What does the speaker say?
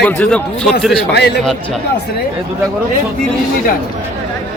বলছি যে 36। আচ্ছা। এই দুটা গরু 30 লিটার।